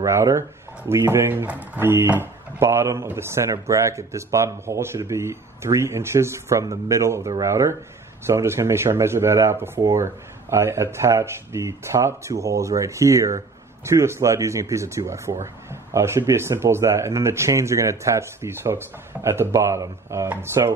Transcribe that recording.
Router, leaving the bottom of the center bracket. This bottom hole should be 3 inches from the middle of the router. So I'm just gonna make sure I measure that out before I attach the top two holes right here to the sled using a piece of 2x4. Should be as simple as that. And then the chains are gonna attach to these hooks at the bottom. So